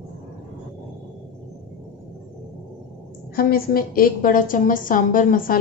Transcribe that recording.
हम इसमें 1 बड़ा चम्मच सांभर मसाला।